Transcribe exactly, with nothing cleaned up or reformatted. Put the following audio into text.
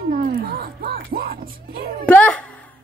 Bah!